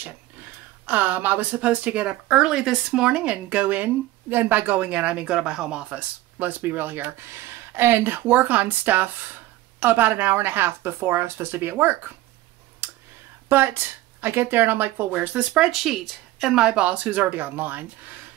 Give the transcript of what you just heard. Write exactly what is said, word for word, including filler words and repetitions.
Um, I was supposed to get up early this morning and go in, and by going in, I mean go to my home office. Let's be real here. And work on stuff about an hour and a half before I was supposed to be at work. But I get there and I'm like, well, where's the spreadsheet? And my boss, who's already online,